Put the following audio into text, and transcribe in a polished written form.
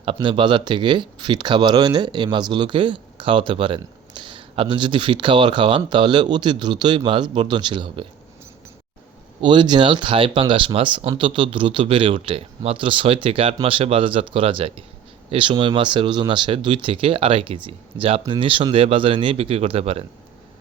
আপনি বাজার থেকে ফিট খাবারও এনে এই মাছগুলোকে খাওয়াতে পারেন। আপনি যদি ফিট খাবার খাওয়ান তাহলে অতি দ্রুতই মাছ বর্ধনশীল হবে। অরিজিনাল থাই পাঙ্গাস মাছ অন্তত দ্রুত বেড়ে ওঠে, মাত্র 6 থেকে 8 মাসে বাজারজাত করা যায়। এ সময় মাছের ওজন আসে 2 থেকে 2.5 কেজি, যা আপনি নিঃসন্দেহে বাজারে নিয়ে বিক্রি করতে পারেন।